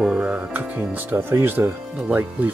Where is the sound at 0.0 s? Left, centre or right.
Centre.